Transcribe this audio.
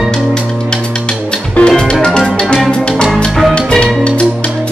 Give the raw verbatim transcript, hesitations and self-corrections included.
(no speech)